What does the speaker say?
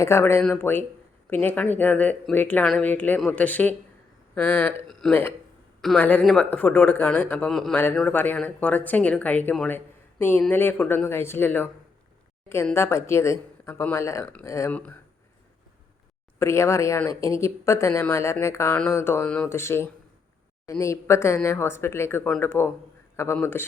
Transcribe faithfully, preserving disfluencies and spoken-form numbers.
അവിടെ നിന്ന് പോയി. പിന്നെ കാണിക്കുന്നത് വീട്ടിലാണ്. വീട്ടിൽ മുത്തശ്ശി മലരിന് ഫുഡ് കൊടുക്കുകയാണ്. അപ്പം മലരിനോട് പറയാണ്, കുറച്ചെങ്കിലും കഴിക്കും മോളെ, നീ ഇന്നലെ ഫുഡൊന്നും കഴിച്ചില്ലല്ലോ, എന്താ പറ്റിയത്? അപ്പം മല പ്രിയ പറയാണ്, എനിക്കിപ്പം തന്നെ മലരിനെ കാണണമെന്ന് തോന്നുന്നു മുത്തശ്ശി, എന്നെ ഇപ്പം തന്നെ ഹോസ്പിറ്റലിലേക്ക് കൊണ്ടുപോ. അപ്പം മുത്തശ്ശി.